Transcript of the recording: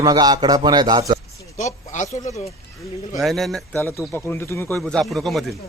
मग आकडा पण आहे 10चा. तो आज सोडला तो. नाही नाही नाही, त्याला तू पकडून ते तुम्ही कोणी जापू नका मधील.